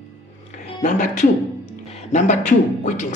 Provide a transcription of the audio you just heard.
Number two, quitting.